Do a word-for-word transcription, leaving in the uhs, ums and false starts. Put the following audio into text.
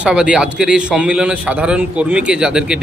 আশাবাদী আজকের এই সম্মেলনে সাধারণ কর্মীকে যাদেরকে।